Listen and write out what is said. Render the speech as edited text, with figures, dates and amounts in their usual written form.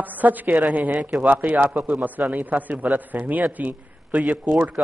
सच कह रहे हैं कि वाकई आपका कोई मसला नहीं था, सिर्फ गलत फहमियाँ थी, तो ये कोर्ट का।